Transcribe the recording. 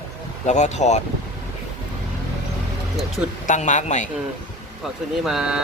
แล้วก็ถอด เนี่ยชุด ตั้ง mark ใหม่ ถอดชุดนี้มา